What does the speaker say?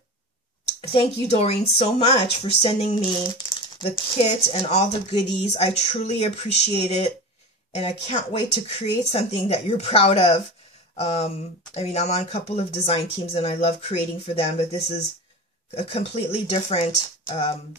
Thank you, Doreen, so much for sending me the kit and all the goodies. I truly appreciate it, and I can't wait to create something that you're proud of. I mean, I'm on a couple of design teams and I love creating for them, but this is a completely different